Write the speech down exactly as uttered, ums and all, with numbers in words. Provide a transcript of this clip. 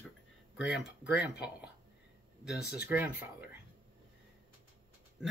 Grand, grandpa, Dennis's grandfather.